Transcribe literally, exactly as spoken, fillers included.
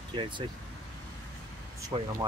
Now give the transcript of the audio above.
Guilty. Just waiting on my